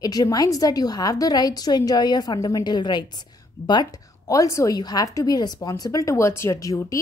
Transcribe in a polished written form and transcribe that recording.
It reminds that you have the rights to enjoy your fundamental rights, but also you have to be responsible towards your duty.